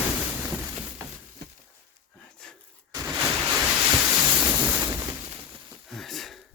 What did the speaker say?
Evet. Evet.